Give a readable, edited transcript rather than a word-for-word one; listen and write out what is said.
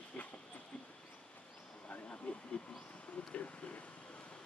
Paling apik.